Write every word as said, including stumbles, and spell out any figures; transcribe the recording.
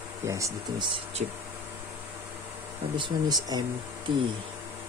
Yes, the thing is cheap. But this one is empty.